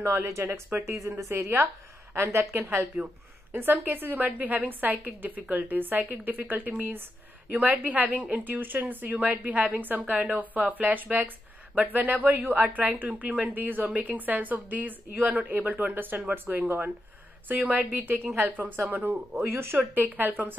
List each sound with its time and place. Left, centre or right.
0.0 s speech: right
0.5 s speech: right
0.9 s a woman's voice: right
2.1 s a woman's voice: right
2.5 s a woman's voice: right
19.9 s a woman's voice: right